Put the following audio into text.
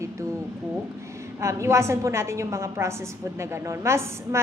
To cook. Iwasan po natin yung mga processed food na ganon. Mas